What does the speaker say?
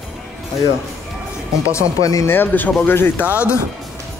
Aí, ó. Vamos passar um paninho nela, deixar o bagulho ajeitado.